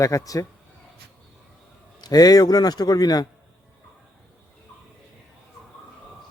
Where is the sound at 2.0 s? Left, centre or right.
Left.